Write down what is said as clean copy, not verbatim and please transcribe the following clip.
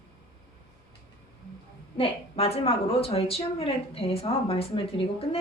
네, 마지막으로 저희 취업률에 대해서 말씀을 드리고 끝내.